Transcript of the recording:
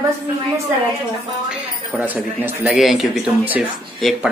बस वीकनेस लगा थोड़ा सा। थोड़ा सा वीकनेस लगे हैं क्योंकि तुम सिर्फ एक।